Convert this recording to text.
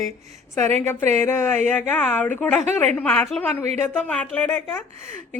సరే, ఇంకా ప్రేయర్ అయ్యాక ఆవిడ కూడా రెండు మాటలు మన వీడియోతో మాట్లాడాక.